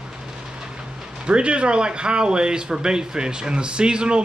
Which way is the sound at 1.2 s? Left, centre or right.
Right.